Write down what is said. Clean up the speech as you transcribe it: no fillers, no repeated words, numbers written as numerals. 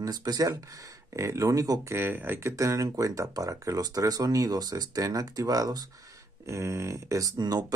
Especial. Lo único que hay que tener en cuenta para que los tres sonidos estén activados es no